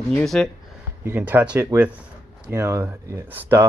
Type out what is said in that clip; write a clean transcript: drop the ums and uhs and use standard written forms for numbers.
Use it. You can touch it with, you know, stuff.